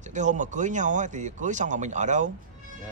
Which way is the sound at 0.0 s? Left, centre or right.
Right.